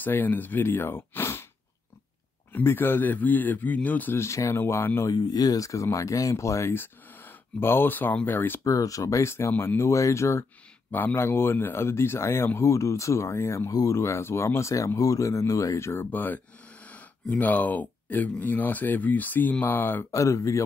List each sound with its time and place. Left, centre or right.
0.0 s a man's voice: left
2.5 s a man's voice: left
4.2 s speech: left
5.0 s speech: left
7.6 s a man's voice: left
8.6 s speech: left
9.5 s a man's voice: left
9.8 s speech: left
10.9 s speech: left
13.7 s speech: left
13.9 s speech: left
15.9 s a man's voice: left
20.1 s speech: left